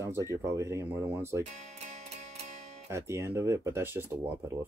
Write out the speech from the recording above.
Sounds like you're probably hitting it more than once, like at the end of it, but that's just the wah pedal.